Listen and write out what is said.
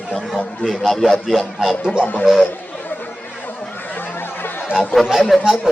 ของที่ครับยอดเยี่ยมครับทุกอำเภอ กดไลค์เลยครับ